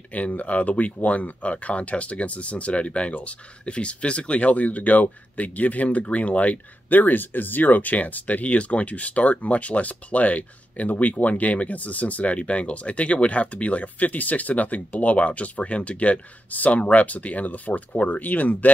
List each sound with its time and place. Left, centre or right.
0.1 s speech: left